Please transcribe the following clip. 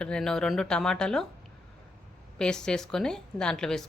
ఇక్కడ నేను 2 టమాటాలు పేస్ట్ చేసుకొని దాంట్లో.